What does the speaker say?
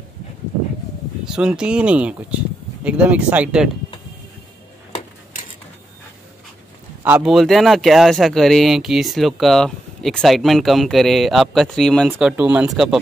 सुनती ही नहीं है कुछ, एकदम एक्साइटेड। आप बोलते हैं ना क्या ऐसा करें कि इस लोग का एक्साइटमेंट कम करे। आपका 3 मंथ्स का 2 मंथ्स का।